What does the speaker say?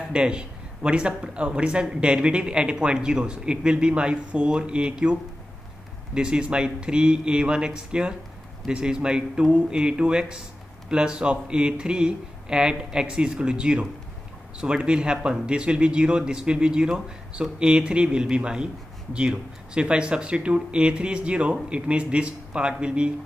Dash. What is the derivative at a point 0? So it will be my 4a cube. This is my 3a1x square. This is my 2a2x plus of a3 at x is equal to 0. So what will happen? This will be 0, this will be 0. So a3 will be my 0. So if I substitute a3 is 0, it means this part will be